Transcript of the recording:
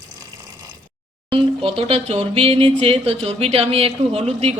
কতটা চর্বি এনেছে, তো চর্বিটা আমি একটু হলুদ দিয়ে।